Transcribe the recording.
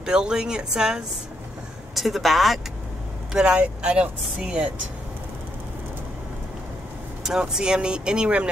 Building, it says, to the back, but I don't see it. I don't see any remnant.